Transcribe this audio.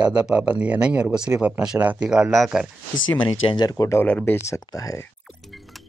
ज़्यादा पाबंदियाँ नहीं और वो सिर्फ अपना शनाख्ती कार्ड लाकर किसी मनी चेंजर को डॉलर बेच सकता है।